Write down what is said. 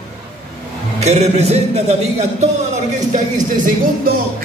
Que representa también a toda la orquesta en este segundo.